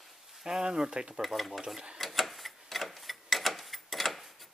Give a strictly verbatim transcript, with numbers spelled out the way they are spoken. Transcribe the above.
And we'll tighten up our bottom ball joint.